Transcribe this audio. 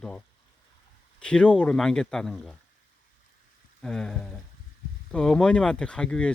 기록으로 남겼다는 거. 또 어머님한테 가기 위해서.